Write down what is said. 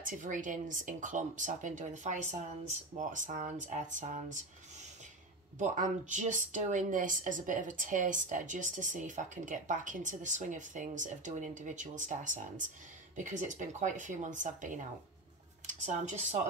Readings in clumps. I've been doing the fire signs, water signs, earth signs, but I'm just doing this as a bit of a taster just to see if I can get back into the swing of things of doing individual star signs, because it's been quite a few months I've been out. So I'm just sort